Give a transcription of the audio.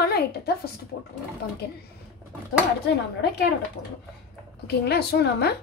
ஐட்டத்தை ஃபஸ்ட்டு போட்டுருவோம், pumpkin. So அடுத்தது நம்மளோட கேரட்டை போடணும். ஓகேங்களா? ஸோ நம்ம